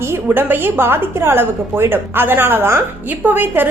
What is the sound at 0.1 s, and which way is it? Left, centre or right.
A woman's voice, right.